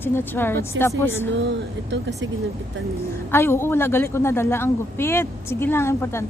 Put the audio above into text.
Sina-charge. Kasi Tapos, ano, ito kasi ginupitan nila. Ay, oo, wala gali ko nadala ang gupit. Sige lang, importante.